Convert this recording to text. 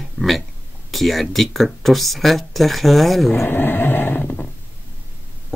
Mais qui a dit que tout ça était réel?